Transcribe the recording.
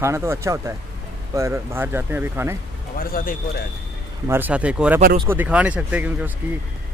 खाना तो अच्छा होता है, पर बाहर जाते हैं अभी खाने। हमारे साथ एक और है आज। हमारे साथ एक और है, पर उसको दिखा नहीं सकते क्योंकि उसकी।